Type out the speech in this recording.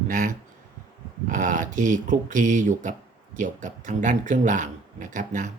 นะ ที่คลุกคลีอยู่กับเกี่ยวกับทางด้านเครื่องรางนะครับนะ